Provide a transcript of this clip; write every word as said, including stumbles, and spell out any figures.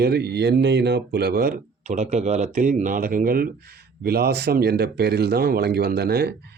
எண்ணைனா புலவர். தொடக்க காலத்தில் நாடகங்கள் விலாசம் என்ற பெயரில்தான் வழங்கி வந்தன.